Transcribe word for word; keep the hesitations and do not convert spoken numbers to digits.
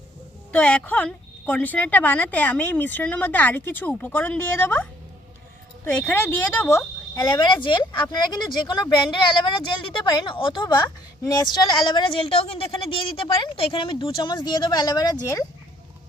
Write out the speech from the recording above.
তো এখন কন্ডিশনারটা বানাতে আমি এই মিশ্রণের মধ্যে আরও কিছু উপকরণ দিয়ে দেবো। তো এখানে দিয়ে দেবো aloe vera gel. আপনারা কিন্তু যে কোনো ব্র্যান্ডের aloe vera gel দিতে পারেন, অথবা natural aloe vera জেলটাও কিন্তু এখানে দিয়ে দিতে পারেন। তো এখানে আমি দু চামচ দিয়ে দেবো aloe vera gel.